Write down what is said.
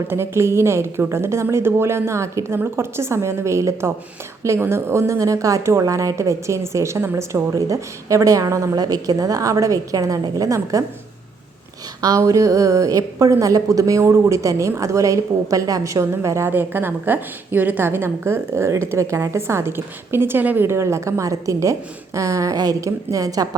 തന്നെ ക്ലീൻ ആയിരിക്കും കേട്ടോ. എന്നിട്ട് നമ്മൾ ഇതുപോലെ ഒന്ന് ആക്കിയിട്ട് നമ്മൾ കുറച്ച് സമയം ഒന്ന് വെയിലത്തോ അല്ലെങ്കിൽ ഒന്നിങ്ങനെ കാറ്റ് കൊള്ളാനായിട്ട് വെച്ചതിന് ശേഷം നമ്മൾ സ്റ്റോർ ചെയ്ത് എവിടെയാണോ നമ്മൾ വെക്കുന്നത് അവിടെ വെക്കുകയാണെന്നുണ്ടെങ്കിൽ നമുക്ക് ആ ഒരു എപ്പോഴും നല്ല പുതുമയോടുകൂടി തന്നെയും അതുപോലെ അതിൽ പൂപ്പലിന്റെ അംശമൊന്നും വരാതെയൊക്കെ നമുക്ക് ഈ ഒരു തവി നമുക്ക് എടുത്ത് വെക്കാനായിട്ട് സാധിക്കും. പിന്നെ ചില വീടുകളിലൊക്കെ മരത്തിന്റെ ആയിരിക്കും.